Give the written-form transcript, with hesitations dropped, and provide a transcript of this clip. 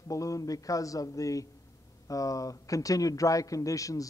Balloon because of the continued dry conditions.